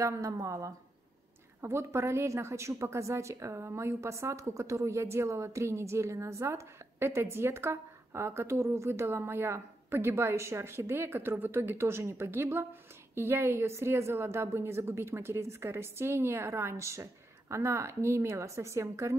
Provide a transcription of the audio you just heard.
Явно мало. Вот параллельно хочу показать мою посадку, которую я делала 3 недели назад. Это детка, которую выдала моя погибающая орхидея, которая в итоге тоже не погибла. И я ее срезала, дабы не загубить материнское растение раньше. Она не имела совсем корней.